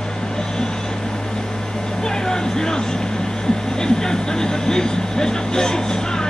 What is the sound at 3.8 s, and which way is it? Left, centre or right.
Speech, centre.